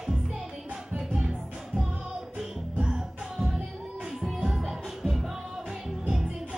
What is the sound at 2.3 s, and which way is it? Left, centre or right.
Music, centre.